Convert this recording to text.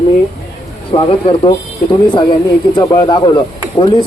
मी स्वागत करतो की तुम्ही सगळ्यांनी एकीचं बळ दाखवलं. पोलीस.